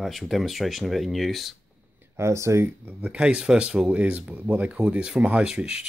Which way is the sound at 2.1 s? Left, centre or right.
Right.